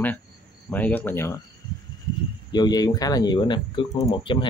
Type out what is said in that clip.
Ha. Máy rất là nhỏ, vô dây cũng khá là nhiều anh em, cước 1.2.